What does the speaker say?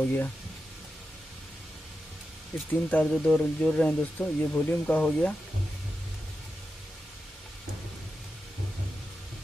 हो गया। ये तीन तार जो जोड़ रहे हैं दोस्तों, ये वॉल्यूम का हो गया।